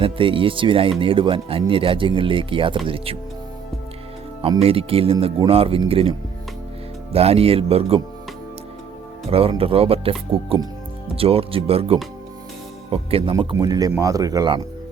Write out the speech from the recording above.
ജനത്തെ യേശുവിനായി നേടുവാൻ അന്യരാജ്യങ്ങളിലേക്ക് യാത്ര തിരിച്ചു. അമേരിക്കയിൽ നിന്ന് ഗുണാർ വിൻഗ്രനും Daniel ബെർഗും reverend Robert F കുക്കും George ബെർഗും ഒക്കെ നമുക്ക് മുന്നിലെ മാതൃകകളാണ്.